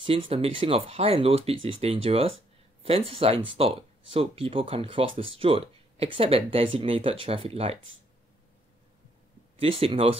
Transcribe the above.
Since the mixing of high and low speeds is dangerous, fences are installed so people can't cross the stroad except at designated traffic lights. These signals